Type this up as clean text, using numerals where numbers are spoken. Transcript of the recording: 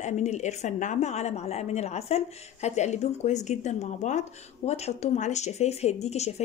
من القرفه الناعمة على معلقه من العسل، هتقلبيهم كويس جدا مع بعض وهتحطهم على الشفايف، هيديكي شفايف.